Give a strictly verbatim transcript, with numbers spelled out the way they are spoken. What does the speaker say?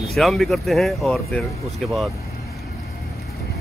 विश्राम भी करते हैं और फिर उसके बाद।